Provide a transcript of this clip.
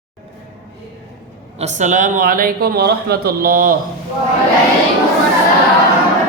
আসসালামু আলাইকুম ওয়া রাহমাতুল্লাহ।